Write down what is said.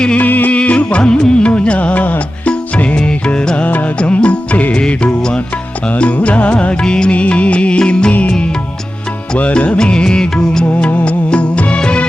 വന്നു ഞാൻ സ്നേഹരാഗം തേടുവാൻ അനുരാഗിണി നീ വരമേകുമോ?